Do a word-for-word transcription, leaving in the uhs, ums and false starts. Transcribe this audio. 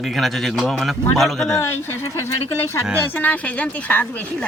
এখানে আছে যেগুলো, মানে খুব ভালো খেতে। এই শেষে ফেসারি করলে স্বাদ দিয়েছে না, সেই জন্য স্বাদ বেশি লাগে।